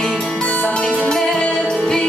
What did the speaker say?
Some things are meant to be.